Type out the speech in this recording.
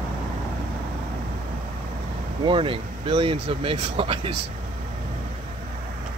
Warning, billions of mayflies.